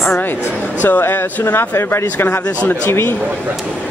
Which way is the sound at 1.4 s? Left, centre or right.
Left.